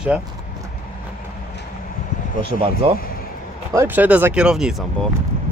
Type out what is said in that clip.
Proszę bardzo. No i przejdę za kierownicą, bo